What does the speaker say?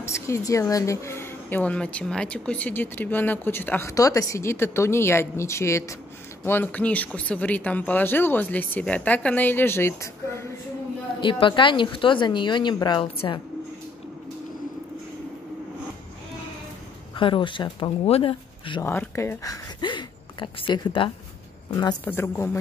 Сделали. И он математику сидит, ребенок учит. А кто-то сидит и тунеядничает. Вон книжку с ивритом положил возле себя, так она и лежит. И пока никто за нее не брался. Хорошая погода, жаркая, как всегда. У нас по-другому.